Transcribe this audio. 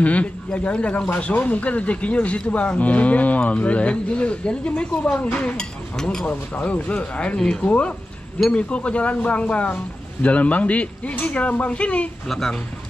Diajarin dagang bakso, mungkin rezekinya di situ, Bang. Jadi dia mikul, Bang, sini. Kamu kalau mau tahu, udah akhirnya mikul, dia mikul ke jalan Bang, Bang. Jalan Bang di? Di jalan Bang sini. Belakang.